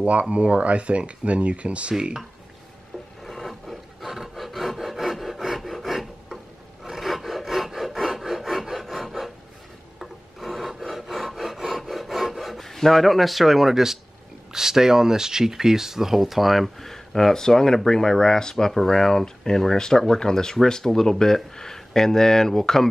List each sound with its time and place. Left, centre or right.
0.0 s speech: right
3.3 s rub: centre
9.9 s filing: centre
14.5 s speech: centre